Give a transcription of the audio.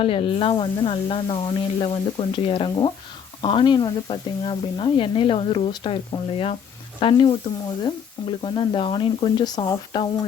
எல்லாம் வந்து நல்லா அந்த ஆனியனில் வந்து கொஞ்சம் இறங்கும். ஆனியன் வந்து பார்த்திங்க அப்படின்னா எண்ணெயில் வந்து ரோஸ்ட்டாக இருக்கும் இல்லையா, தண்ணி ஊற்றும் போது உங்களுக்கு வந்து அந்த ஆனியன் கொஞ்சம் சாஃப்டாகவும்.